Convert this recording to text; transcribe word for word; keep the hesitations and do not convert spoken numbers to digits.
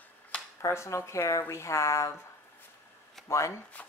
Personal care, we have one.